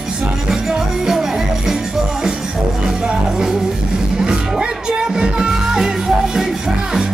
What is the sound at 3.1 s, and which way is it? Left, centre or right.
Music, centre.